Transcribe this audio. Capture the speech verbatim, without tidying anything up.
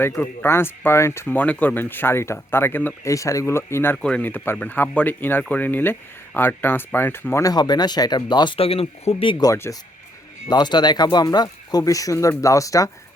একটু ট্রান্সপারেন্ট মনে করবেন শাড়িটা, তারা কিন্তু এই শাড়িগুলো ইনার করে নিতে পারবেন। Half body inner করে নিলে আর ট্রান্সপারেন্ট মনে হবে না। শাড়িটার ব্লাউজটাও কিন্তু খুবই গর্জেস। ব্লাউজটা দেখাবো আমরা, খুবই সুন্দর ব্লাউজটা।